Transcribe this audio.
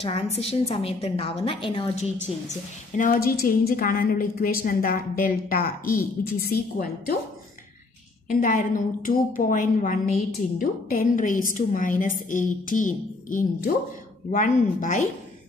Transition സമയത്ത് ഉണ്ടാവുന്ന energy change. Energy change കാണാനുള്ള ഇക്വേഷൻ എന്താ? Delta E which is equal to എന്തായിരുന്നു? 2.18 into 10 raise to minus 18 into 1 by